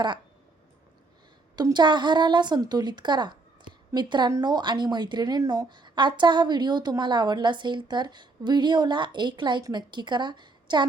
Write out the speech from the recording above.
तुमच्या आहाराला संतुलित करा. मित्रांनो आणि मैत्रिणींनो, आजचा हा व्हिडिओ तुम्हाला आवडला असेल तर व्हिडिओला एक लाईक नक्की करा.